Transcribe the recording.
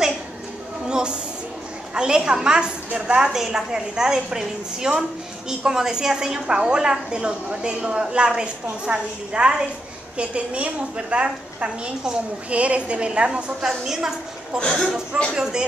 Nos aleja más, ¿verdad?, de la realidad de prevención y, como decía señor Paola, de las responsabilidades que tenemos, ¿verdad?, también como mujeres, de velar nosotras mismas por nuestros propios